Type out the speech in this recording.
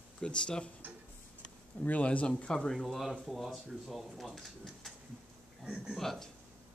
Good stuff. I realize I'm covering a lot of philosophers all at once here. But